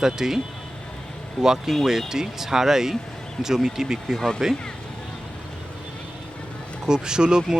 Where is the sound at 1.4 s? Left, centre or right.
Centre.